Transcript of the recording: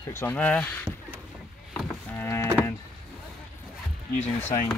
Hooks on there, and using the same